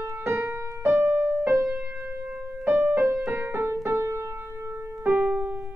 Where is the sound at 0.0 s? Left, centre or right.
Right.